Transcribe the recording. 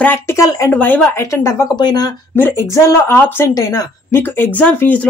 Practical and viva attend అవ్వకపోయినా, మీరు ఎగ్జామ్లో ఆబ్సెంట్ అయినా మీకు ఎగ్జామ్ ఫీజులో.